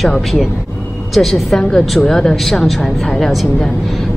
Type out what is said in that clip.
照片。这是三个主要的上传材料清单。